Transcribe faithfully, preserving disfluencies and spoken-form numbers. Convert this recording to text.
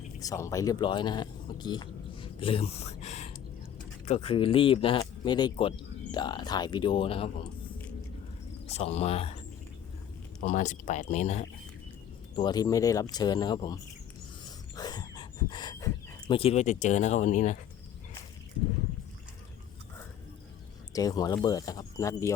ส่องไปเรียบร้อยนะฮะ เมื่อกี้ ลืม ก็คือรีบนะฮะ ไม่ได้กด ถ่ายวิดีโอนะครับผม ส่องมา ประมาณ สิบแปด เมตรนะฮะ ตัวที่ไม่ได้รับเชิญนะครับผม ไม่คิดว่าจะเจอนะครับวันนี้นะ เจอหัวระเบิดนะครับ นัดเดียว